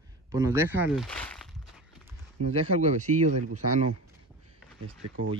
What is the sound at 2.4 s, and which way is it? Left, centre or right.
Speech, centre.